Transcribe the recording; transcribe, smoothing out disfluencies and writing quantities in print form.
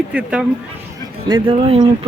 Ти там не дала йому.